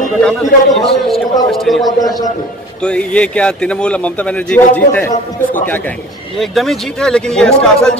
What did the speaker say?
काम है, लेकिन इसके ऊपर कोई स्टे नहीं लगेगा। तो ये क्या तृणमूल ममता बनर्जी की जीत है, इसको क्या कहेंगे? ये एकदम ही जीत है, लेकिन ये इसका असल।